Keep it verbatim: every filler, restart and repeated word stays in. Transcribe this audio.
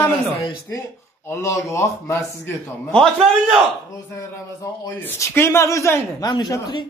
Bundoq. Eshiting, Alloh guvoh, men sizga aytaman. Ochma bundoq. Ro'za Ramazon oyi. Sikib qo'yma ro'zangni. Mana buni ushlab turing.